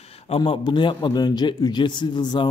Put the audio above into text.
Ama bunu yapmadan önce ücretsiz yıldızlama